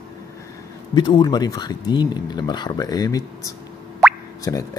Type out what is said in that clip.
بتقول مريم فخر الدين إن لما الحرب قامت سنة.